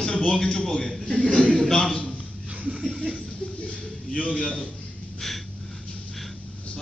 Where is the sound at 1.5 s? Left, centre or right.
Centre.